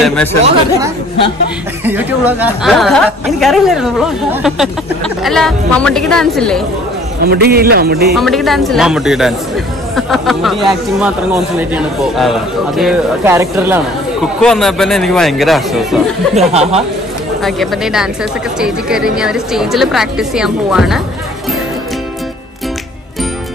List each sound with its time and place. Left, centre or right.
0.0 s speech: centre
0.5 s speech: centre
7.2 s speech: right
8.1 s speech: centre
16.3 s speech: centre
17.4 s speech: centre